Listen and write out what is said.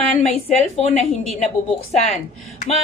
May cellphone na hindi nabubuksan.